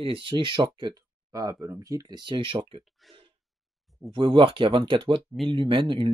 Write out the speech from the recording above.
Et les Siri Shortcut, pas Apple HomeKit, les Siri Shortcut. Vous pouvez voir qu'il y a 24 watts, 1000 lumens, une